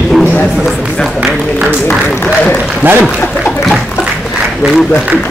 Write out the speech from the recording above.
Madam.